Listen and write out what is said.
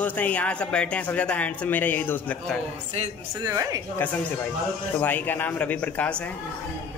दोस्त हैं, यहाँ सब बैठे हैं, सबसे ज़्यादा हैंडसम मेरा यही दोस्त लगता है। भाई कसम से भाई। तो भाई का नाम रवि प्रकाश है।